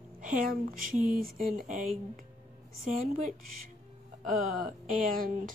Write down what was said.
Ham, cheese, and egg sandwich, and